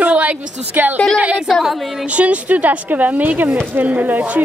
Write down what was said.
Behøver ikke, hvis du skal. Det giver ikke så meget mening. Synes du, der skal være mega vindmøller i Thy?